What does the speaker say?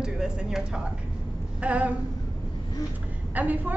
Do this in your talk. And before